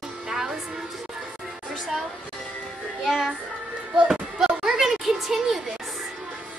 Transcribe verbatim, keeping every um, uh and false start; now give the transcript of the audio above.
thousand or so. Yeah. But, but we're gonna continue this.